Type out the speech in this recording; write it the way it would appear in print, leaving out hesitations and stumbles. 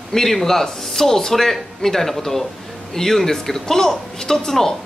ミリムがそうそれみたいなことを言うんですけど、この一つの